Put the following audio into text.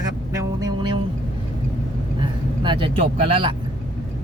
ครับแนวแนวแนว น่าจะจบกันแล้วล่ะ